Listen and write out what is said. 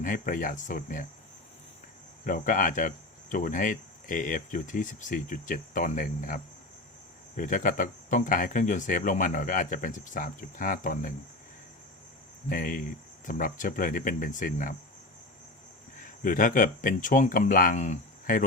ให้ประหยัดสุดเนี่ย เราก็อาจจะจูนให้ AF อยู่ที่ 14.7 ต่อ1นะครับ หรือถ้าเกิดต้องการให้เครื่องยนต์ save ลงมาหน่อยก็อาจจะเป็น 13.5 ต่อ 1 ในสำหรับเชื้อเพลิงที่เป็นเบนซินนะครับ หรือถ้าเกิดเป็นช่วงกำลังให้